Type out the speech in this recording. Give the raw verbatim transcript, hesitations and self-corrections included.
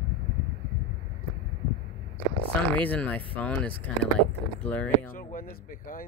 For some reason my phone is kind of like blurry. Make sure when it's behind.